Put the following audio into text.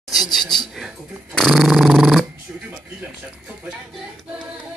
Sữa rửa mặt chỉ làm sạch không phải.